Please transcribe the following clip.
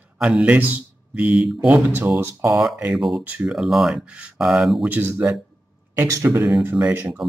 unless the orbitals are able to align, which is that extra bit of information.